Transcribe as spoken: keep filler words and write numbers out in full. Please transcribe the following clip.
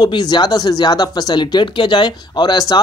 भी ज़्यादा से ज़्यादा फैसिलिटेट किया जाए और एहसास।